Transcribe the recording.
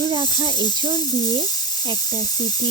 রাখা এঁচোড় দিয়ে একটা সিটি।